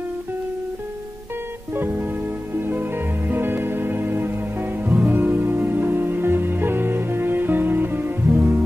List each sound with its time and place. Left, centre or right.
1.7 s music: right